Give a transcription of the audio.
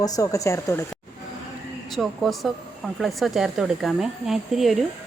ഒക്കെ ചേർത്ത് കൊടുക്കാം. ചോക്കോസോ കോൺഫ്ലെക്സോ ചേർത്ത് കൊടുക്കാമേ. ഞാൻ ഇത്തിരി ഒരു